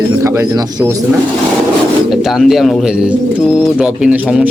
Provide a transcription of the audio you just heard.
খাবার যে নষ্ট করছে না, টান দিয়ে আমরা উঠে দিই। একটু ড্রপিনের সমস্যা।